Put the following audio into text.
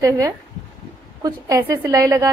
हुए कुछ ऐसे सिलाई लगा।